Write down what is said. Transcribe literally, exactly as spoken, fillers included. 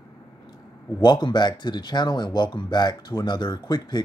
Welcome back to the channel and welcome back to another quick pick.